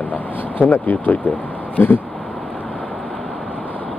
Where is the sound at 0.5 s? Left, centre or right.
Left.